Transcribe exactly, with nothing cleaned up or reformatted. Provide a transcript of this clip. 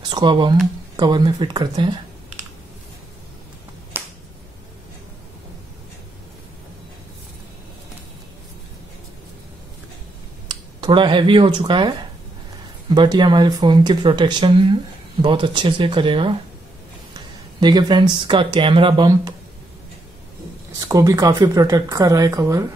इसको अब हम कवर में फिट करते हैं। थोड़ा हैवी हो चुका है, बट ये हमारे फ़ोन की प्रोटेक्शन बहुत अच्छे से करेगा। देखिए फ्रेंड्स, इसका कैमरा बम्प इसको भी काफ़ी प्रोटेक्ट कर रहा है कवर।